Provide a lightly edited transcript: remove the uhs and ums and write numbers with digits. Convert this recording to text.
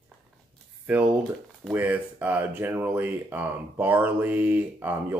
Filled with generally barley. You'll